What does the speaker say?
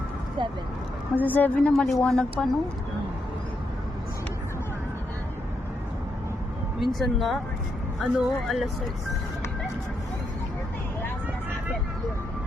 7. Magsa 7 na, maliwanag pa, no? Minsan nga, ano, alas 6.